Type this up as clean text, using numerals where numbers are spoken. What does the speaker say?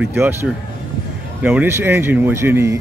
Duster. Now, when this engine was in the